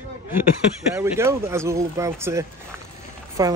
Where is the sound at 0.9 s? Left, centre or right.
Centre.